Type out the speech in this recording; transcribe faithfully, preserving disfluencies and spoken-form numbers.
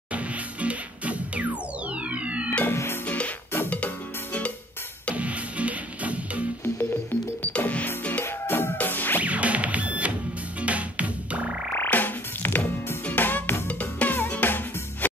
(no speech)